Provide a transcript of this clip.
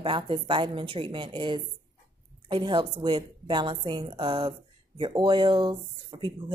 About this vitamin treatment is it helps with balancing of your oils for people who